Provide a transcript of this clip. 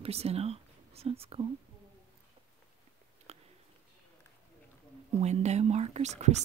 Off. So that's cool. Window markers,